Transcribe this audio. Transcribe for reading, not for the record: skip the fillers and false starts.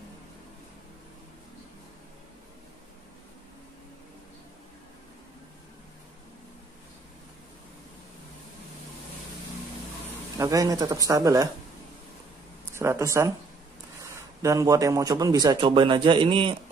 Oke, ini tetap stabil ya, 100-an. Dan buat yang mau cobain bisa cobain aja. Ini